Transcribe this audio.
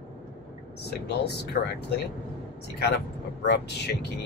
Signals correctly. See, kind of abrupt, shaky.